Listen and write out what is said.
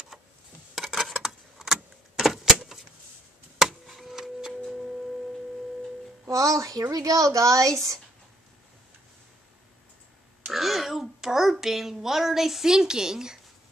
Well, here we go, guys. Ew, burping. What are they thinking?